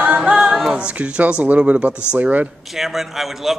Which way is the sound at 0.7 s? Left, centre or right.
Right.